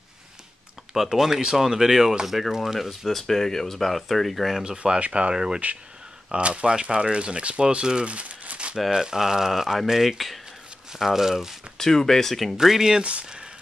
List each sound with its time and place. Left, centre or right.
1.0 s speech: centre
3.2 s speech: centre
4.6 s speech: right
5.3 s speech: centre
6.3 s speech: right
8.9 s speech: centre
11.8 s speech: centre
12.5 s speech: centre
13.0 s speech: right